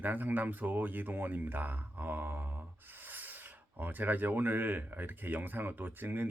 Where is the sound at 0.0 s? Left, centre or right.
Right.